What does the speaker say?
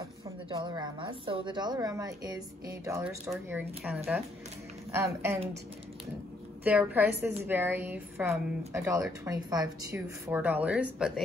From the Dollorama. So the Dollorama is a dollar store here in Canada, and their prices vary from $1.25 to $4, but they